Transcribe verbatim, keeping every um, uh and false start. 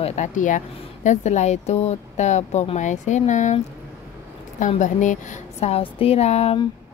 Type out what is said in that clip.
Tadi ya. Dan setelah itu tepung maizena, tambah nih saus tiram.